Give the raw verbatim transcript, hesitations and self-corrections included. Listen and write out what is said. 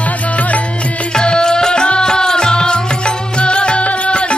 (no speech)